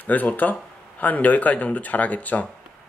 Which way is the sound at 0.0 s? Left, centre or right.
Left.